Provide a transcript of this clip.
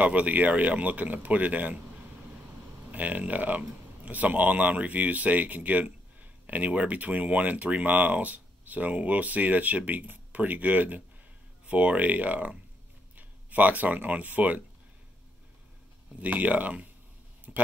Cover the area I'm looking to put it in. And some online reviews say you can get anywhere between 1 and 3 miles. So we'll see. That should be pretty good for a fox hunt on foot. The